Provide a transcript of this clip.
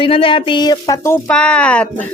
Tingnan natin patupat.